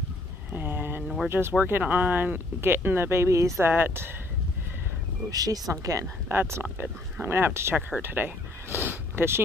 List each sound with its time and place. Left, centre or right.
0.5 s a sound: right
1.3 s speech: centre
1.7 s speech: right
5.3 s speech: right
6.2 s speech: right
8.8 s a sound: right